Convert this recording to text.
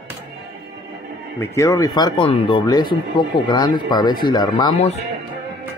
Me quiero rifar con doblez un poco grandes para ver si la armamos.